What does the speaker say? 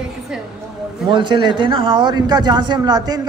Mall से लेते हैं ना। हाँ, और इनका जहाँ से हम लाते हैं इनका।